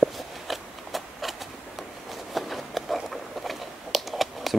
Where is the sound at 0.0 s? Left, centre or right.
Centre.